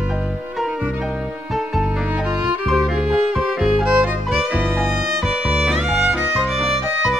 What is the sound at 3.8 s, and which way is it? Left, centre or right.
Music, centre.